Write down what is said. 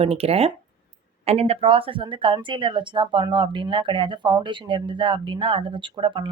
பண்ணிக்கிறேன். அண்ட் இந்த ப்ராசஸ் வந்து கன்சீலர் வச்சு தான் பண்ணணும் அப்படின்லாம் கிடையாது. ஃபவுண்டேஷன் இருந்தது அப்படின்னா அதை வச்சு கூட பண்ணலாம்.